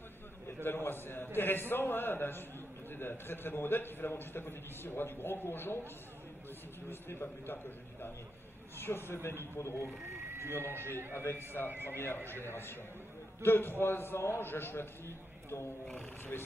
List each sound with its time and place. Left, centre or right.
0.7 s a man's voice: left
6.9 s a man's voice: left
9.6 s speech: left
10.6 s a man's voice: right
11.1 s a man's voice: left
11.7 s speech: right
12.4 s a man's voice: left